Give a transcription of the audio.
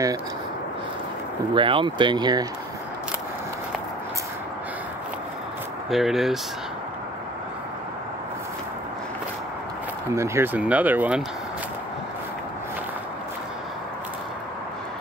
Round thing here. There it is. And then here's another one.